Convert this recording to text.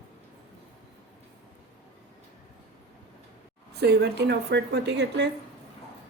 सुईवरती 9 फट मोती घेतलेत.